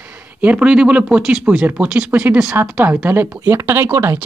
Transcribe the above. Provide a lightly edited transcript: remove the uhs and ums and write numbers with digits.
এরপরে যদি বলে 25 পয়সার, 25 পয়সা যদি 7টা হয় তাহলে 1 টাকায় কটা হয়?